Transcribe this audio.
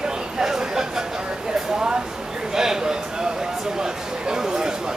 You're the man, brother. Thank you so much.